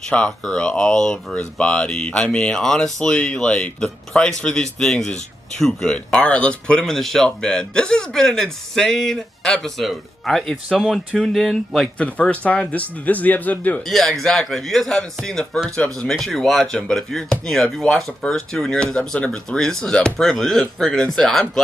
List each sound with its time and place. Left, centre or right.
0.1 s a man's voice: centre
12.0 s speech: centre
13.8 s a man's voice: centre